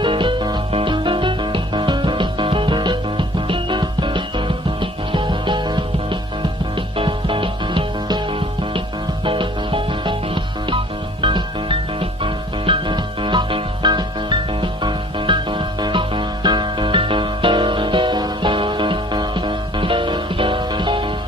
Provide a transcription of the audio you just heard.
(no speech)